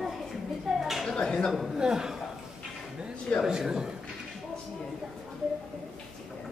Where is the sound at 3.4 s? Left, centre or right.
Centre.